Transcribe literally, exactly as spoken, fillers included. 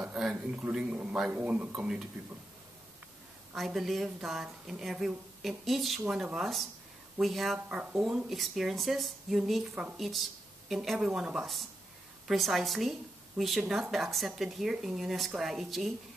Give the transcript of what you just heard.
And including my own community people. I believe that in every, in each one of us, we have our own experiences unique from each in every one of us. Precisely, we should not be accepted here in UNESCO I H E.